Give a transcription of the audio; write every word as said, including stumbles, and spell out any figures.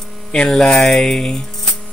In lei.